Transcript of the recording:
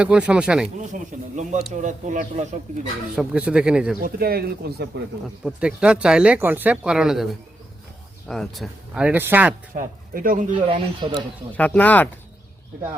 কোনো সমস্যা নেই। কোনো সমস্যা নেই, লম্বা চওড়া তোলা টোলা সব কিছু দেখে নেবে। সব কিছু দেখে নিয়ে যাবে। প্রতিটা কিন্তু কনসেপ্ট করে দেবো। প্রত্যেকটা চাইলে কনসেপ্ট করানো যাবে। আচ্ছা, আর এটা 7? 7, এটাও কিন্তু রানিং 6 দাঁত হচ্ছে ভাই। 7 না 8? এটা।